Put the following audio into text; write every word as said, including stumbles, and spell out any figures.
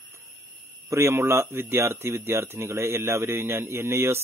പ്രിയമുള്ള വിദ്യാർത്ഥി വിദ്യാർത്ഥിനികളെ, എല്ലാവരെയും ഞാൻ N I S.